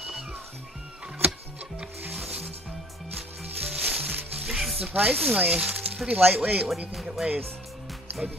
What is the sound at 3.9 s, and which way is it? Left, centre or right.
Music, right.